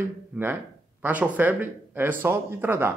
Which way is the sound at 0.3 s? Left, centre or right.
Centre.